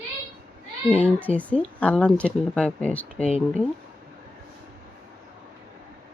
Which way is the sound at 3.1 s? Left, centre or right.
Left.